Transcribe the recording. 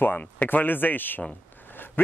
One, equalization.